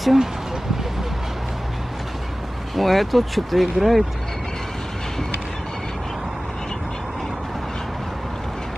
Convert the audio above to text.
Все. Ой, а тут что-то играет.